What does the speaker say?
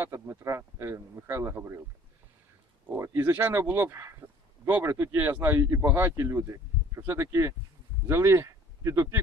Дмитра Михайла Гаврилка. От. І, звичайно, було б добре, тут є, я знаю, і багаті люди, що все-таки взяли під опіку.